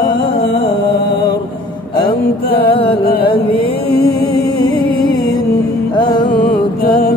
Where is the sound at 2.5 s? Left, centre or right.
Left.